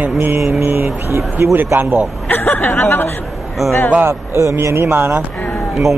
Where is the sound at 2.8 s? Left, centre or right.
Left.